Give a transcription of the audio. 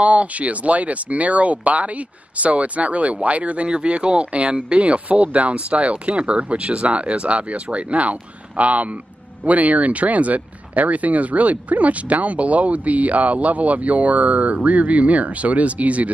She is light, it's narrow body, so it's not really wider than your vehicle, and being a fold down style camper, which is not as obvious right now, when you're in transit, everything is really pretty much down below the level of your rear view mirror, so it is easy to